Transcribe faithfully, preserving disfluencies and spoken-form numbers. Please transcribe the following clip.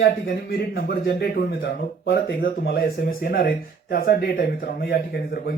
या ठिकाणी merit number generate होऊन मित्रांनो परत एकदा तुम्हाला S M S येणार आहे. त्याचा डेट आहे मित्रांनो, या ठिकाणी जर बघितलं.